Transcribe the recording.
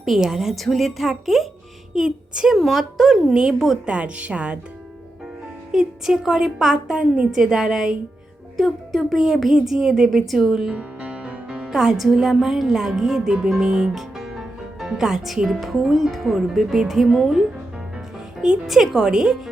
পেয়ারা ঝুলে থাকে, ইচ্ছে মতো নেব তার স্বাদ। ইচ্ছে করে পাতার নিচে দাঁড়াই, টুপটুপিয়ে ভিজিয়ে দেবে চুল। কাজল আমার লাগিয়ে দেবে মেঘ, গাছের ফুল ধরবে বেঁধে মূল। ইচ্ছে করে।